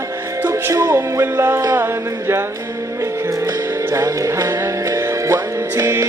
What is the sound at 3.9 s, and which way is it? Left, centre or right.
Music, right.